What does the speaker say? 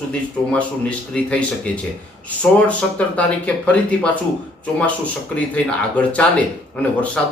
સુધી ચોમાસું નિષ્ક્રિય થઈ શકે છે. 16-17 તારીખે ફરીથી પાછું ચોમાસું સક્રિય થઈને આગળ ચાલે અને વરસાદ.